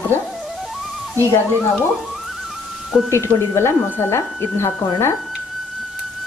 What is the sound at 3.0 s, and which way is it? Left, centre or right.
Speech, left.